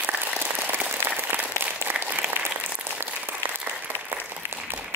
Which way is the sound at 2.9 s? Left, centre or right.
Right.